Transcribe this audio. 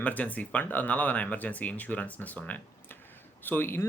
Emergency fund, அதனால அதை நான் எமர்ஜென்சி இன்சூரன்ஸ்னு சொன்னேன். ஸோ.